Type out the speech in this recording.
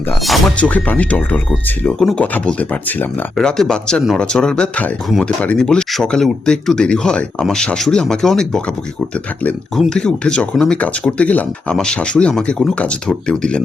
আমার চোখে পানি টলটল করছিল, কোনো কথা বলতে পারছিলাম না। রাতে বাচ্চার নড়াচড়ার ব্যথায় ঘুমোতে পারিনি বলে সকালে উঠতে একটু দেরি হয়। আমার শাশুড়ি আমাকে অনেক বকাবকি করতে থাকলেন। ঘুম থেকে উঠে যখন আমি কাজ করতে গেলাম, আমার শাশুড়ি আমাকে কোনো কাজ ধরতেও দিলেন।